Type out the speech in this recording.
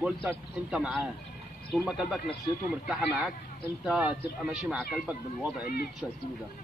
رجولتك انت معاه. طول ما كلبك نفسيته مرتاحة معاك انت تبقى ماشي مع كلبك بالوضع اللي انتوا شايفينه ده.